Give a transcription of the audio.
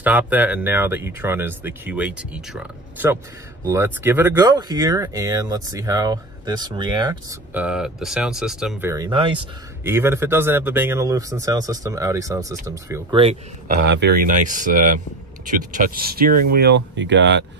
Stop that, and now the e-tron is the Q8 e-tron. So let's give it a go here, and let's see how this reacts. The sound system, very nice. Even if it doesn't have the Bang & Olufsen sound system, Audi sound systems feel great. Very nice to the touch steering wheel. You got